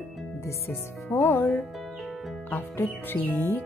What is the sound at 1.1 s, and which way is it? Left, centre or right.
Speech, left.